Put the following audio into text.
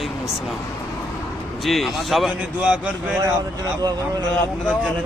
আসসালাম। জি, সবাই আমাদের জন্য দোয়া করবেন, আমরা আপনাদের জন্য।